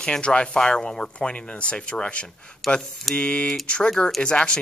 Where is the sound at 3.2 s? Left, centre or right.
Left.